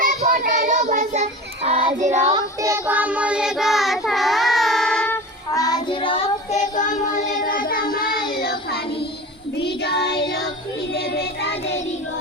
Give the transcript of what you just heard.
ফোটালো ভাষা। আজ রক্তে কমলে গাথা, আজ রক্তে কমলে গাথা মাল্যখানি, বিজয় লক্ষ্মী দেবে তাদেরই।